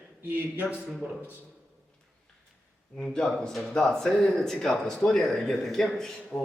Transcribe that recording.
І як з цим боротися? Дякую, Саш. Да, це цікава історія, є таке.